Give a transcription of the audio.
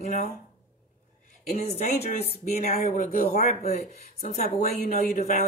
You know? And it's dangerous being out here with a good heart, but some type of way, you know, you divinely.